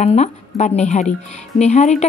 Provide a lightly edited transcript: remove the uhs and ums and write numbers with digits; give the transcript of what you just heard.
রান্না বা নেহারি। নেহারিটা।